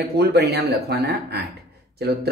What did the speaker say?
કુલ પરિણામ લખવાના 8. ચલો.